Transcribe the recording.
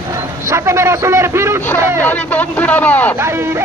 সাতেমে রাসূলের বিরুদ্ধে। সংগ্রামী বন্ধুরা আমার।